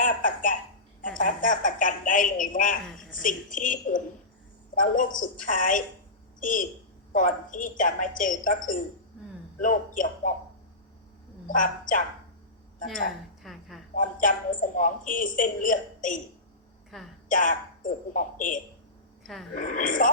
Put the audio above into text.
ล้าประกันนะคะกล้าประกันได้เลยว่าสิ่งที่เห็น แล้วโรคสุดท้ายที่ก่อนที่จะมาเจอก็คือ โรคเกี่ยวกับ ความจำนะคะ ค่ะค่ะ ความจำในสมองที่เส้นเลือดตีบ ค่ะ จากเกิดอุบัติเหตุ ค่ะ